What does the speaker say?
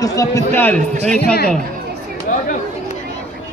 الصف الثالث، تفضل.